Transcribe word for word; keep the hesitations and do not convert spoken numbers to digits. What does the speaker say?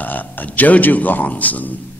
uh, Jojo Gohonzon.